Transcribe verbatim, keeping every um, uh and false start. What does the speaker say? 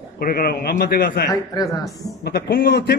これからも頑張ってください。はい、ありがとうございます。また今後の展